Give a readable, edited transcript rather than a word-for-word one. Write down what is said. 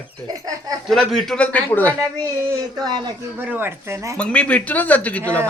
तुला भेटूनच मी पुढे मला बी तो आला की बरं वाटतं ना. मग मी भेटूनच जातो की तुला.